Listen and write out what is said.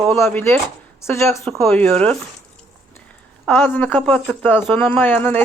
Olabilir. Sıcak su koyuyoruz. Ağzını kapattıktan sonra mayanın